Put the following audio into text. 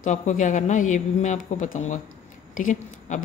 तो आपको क्या करना है ये भी मैं आपको बताऊंगा, ठीक है। अब।